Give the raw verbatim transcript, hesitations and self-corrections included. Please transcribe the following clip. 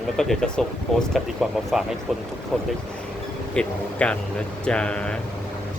แล้วก็เดี๋ยวจะส่งโพสต์กันดีกว่ามาฝากให้คนทุกคนได้ เห็นกันนะจ๊ะ